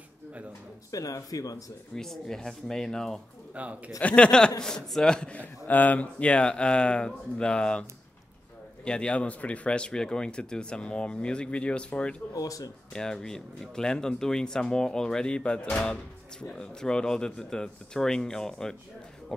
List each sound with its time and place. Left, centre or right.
0.9 s speech: left
2.0 s speech: centre
3.5 s a man's voice: right
4.0 s speech: centre
5.7 s speech: left
8.8 s speech: centre
12.4 s speech: left
12.9 s speech: centre